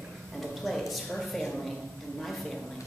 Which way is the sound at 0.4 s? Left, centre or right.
Centre.